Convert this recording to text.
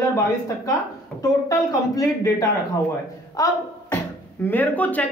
2022 तक का total complete data रखा हुआ है। अब मेरे को चेक